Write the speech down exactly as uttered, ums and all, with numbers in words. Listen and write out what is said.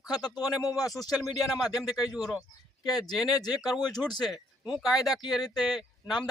તત્વોને હું સોશિયલ મીડિયાના માધ્યમથી કહી દઉં કે જેને જે કરવું એ છૂટશે. હું કાયદાકીય રીતે નામદાર.